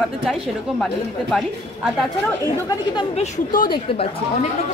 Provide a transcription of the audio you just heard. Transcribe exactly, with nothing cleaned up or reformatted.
বানাতে চাই সেরকম বানিয়ে নিতে পারি। আর তাছাড়াও এই দোকানে কিন্তু আমি বেশ সুতোও দেখতে পাচ্ছি, অনেক রকম।